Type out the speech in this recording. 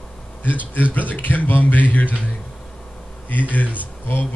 Is Brother Ken Bombay here tonight? He is. Oh.